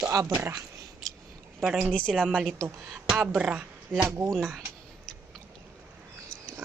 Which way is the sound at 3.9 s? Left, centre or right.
Right.